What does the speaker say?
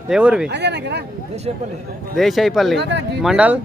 ఏ ఊరివి? Desaipalli mandal.